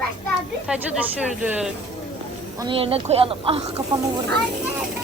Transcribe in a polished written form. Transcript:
Tacı düşürdük. Onu yerine koyalım. Ah, kafamı vurdum.